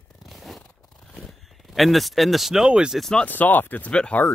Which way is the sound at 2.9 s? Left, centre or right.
Centre.